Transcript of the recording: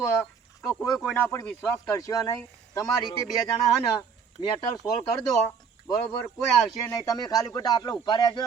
કે કોઈ કોઈના પર વિશ્વાસ કરશો નહીં. તમારી રીતે બે જણા હે ને મેટલ સોલ્વ કરી દો, બરોબર? કોઈ આવશે નહીં. તમે ખાલી ખોટા આટલો ઉભા રહ્યા છો.